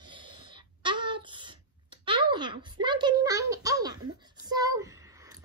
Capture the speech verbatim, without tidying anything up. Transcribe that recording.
At Owl House, nine thirty-nine A M. So.